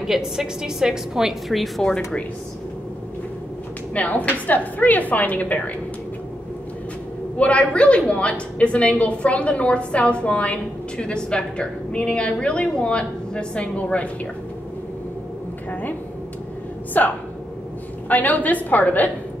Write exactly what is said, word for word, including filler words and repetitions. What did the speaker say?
I get sixty-six point three four degrees. Now for step three of finding a bearing. What I really want is an angle from the north-south line to this vector, meaning I really want this angle right here. Okay, so I know this part of it.